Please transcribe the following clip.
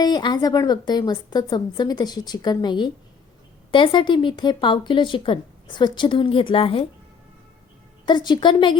आज आपण बघतोय मस्त चमचमीत अशी चिकन मॅगी. त्यासाठी मी इथे पाव किलो चिकन स्वच्छ धुवून घेतलं आहे. तर चिकन मॅगी.